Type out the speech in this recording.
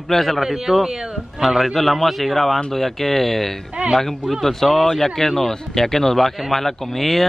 Pues al ratito le vamos a seguir grabando, ya que baje un poquito el sol, ya que nos baje más la comida.